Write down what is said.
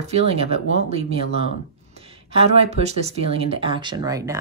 Feeling of it won't leave me alone. How do I push this feeling into action right now?